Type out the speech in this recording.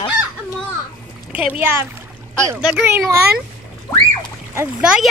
Okay, we have the green one, the